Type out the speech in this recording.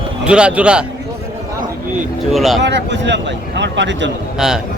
জোড়া জোড়া জোড়া। কইছিলাম ভাই আমার পার্টির জন্য। হ্যাঁ।